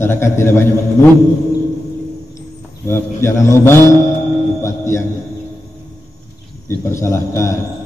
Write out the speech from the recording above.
Masyarakat tidak banyak mengeluh sebab jalan lubang, bupati yang dipersalahkan.